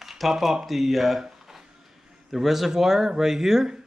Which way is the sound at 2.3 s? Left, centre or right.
Centre.